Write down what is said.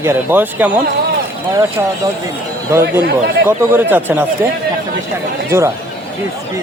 বয়স কেমন? বয়স 10 দিন। 10 দিন বয়স। কত করে চাচ্ছেন আজকে? 120 টাকা। জোড়া? পিস।